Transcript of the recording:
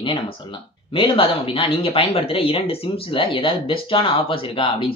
நம்ம சொல்லலாம். மேலும் பார்த்தோம் அப்படின்னா நீங்க பயன்படுத்துகிற 2 சிம்ஸ்ல ஏதாவது பெஸ்ட்டான ஆஃபர்ஸ் இருக்கா அப்படின்னு.